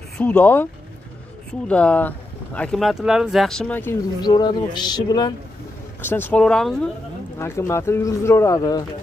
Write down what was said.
Suvda. Suvda. Akkumulyatorlarimiz yaxshimi aka, yurgizaveradimi qishi bilan? Qishdan chiqib olaveramizmi? Akkumulyator yurgizaveradi.